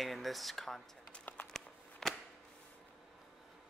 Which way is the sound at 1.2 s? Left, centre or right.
Left.